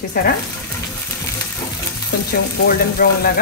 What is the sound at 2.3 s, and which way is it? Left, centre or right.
Speech, left.